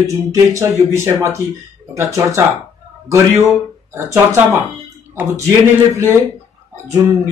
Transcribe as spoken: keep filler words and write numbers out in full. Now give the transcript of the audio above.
जुन take छ, यो विषयमाथि एउटा चर्चा गरियो र चर्चामा अब जिएनएलएफले जुन।